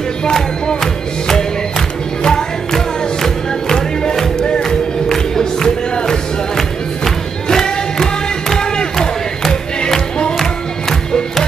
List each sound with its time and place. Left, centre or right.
0.2 s music: left
2.2 s music: left
4.6 s music: centre
10.4 s music: centre